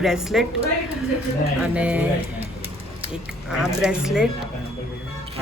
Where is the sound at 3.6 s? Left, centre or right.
Centre.